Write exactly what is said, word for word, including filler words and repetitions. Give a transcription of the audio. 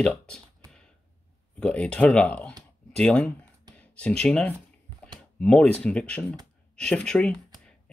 Dot. We've got a Totodile, Dealing, Cinccino, Morty's Conviction, Shiftry,